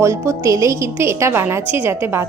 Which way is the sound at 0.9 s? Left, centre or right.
Right.